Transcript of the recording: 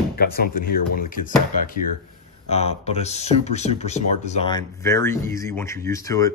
Got something here. One of the kids sat back here. But a super, super smart design. Very easy once you're used to it.